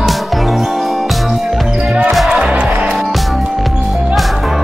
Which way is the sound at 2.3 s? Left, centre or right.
Right.